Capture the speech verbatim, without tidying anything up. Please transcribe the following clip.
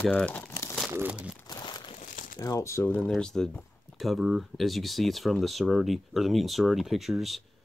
Got uh, out, so then there's the cover. As you can see, it's from the sorority, or the Mutant Sorority Pictures.